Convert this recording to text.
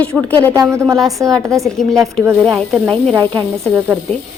Shoot केलं, त्यामुळे तुम्हाला असं वाटत असेल की मी लेफ्टी वगैरे आहे, तर नाही, मी राईट हँडने सगळं करते.